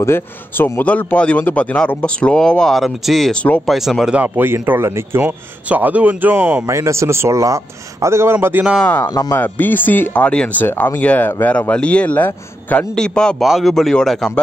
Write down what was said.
So முதல் பாதி வந்து பார்த்திங்கன்னா ரொம்ப ஸ்லோவாக ஆரம்பித்து ஸ்லோ பாய்சன் மாதிரி தான் போய் இன்ட்ரோவில் நிற்கும். ஸோ அது கொஞ்சம் மைனஸ்ன்னு சொல்லலாம். அதுக்கப்புறம் பார்த்திங்கன்னா நம்ம பிசி ஆடியன்ஸு அவங்க வேறு வழியே இல்லை, கண்டிப்பாக பாகுபலியோட கம்பேர்.